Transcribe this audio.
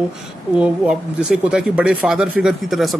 वो जैसे एक होता है कि बड़े फादर फिगर की तरह।